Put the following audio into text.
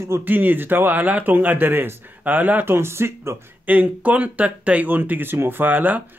Ɗo Tunisie, tawa alaa ton adresse, a alaa ton siɗɗo, en contactay on tigi si mo faalaa.